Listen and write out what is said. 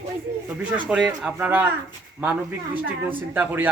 তো বিশেষ করে আপনারা মানবিক দৃষ্টিকোণ চিন্তা করিয়া।